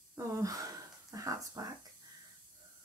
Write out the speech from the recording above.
Oh, the hat's back.